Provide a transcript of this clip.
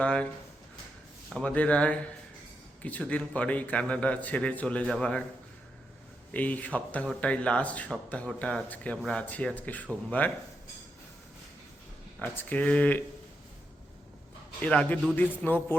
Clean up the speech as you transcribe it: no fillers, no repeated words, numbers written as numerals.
আর আমাদের আর কিছুদিন পরেই কানাডা ছেড়ে চলে যাওয়ার এই সপ্তাহটাই লাস্ট সপ্তাহটা। আজকে আমরা আছি, আজকে সোমবার। আজকে এর আগে দুদিন স্নো।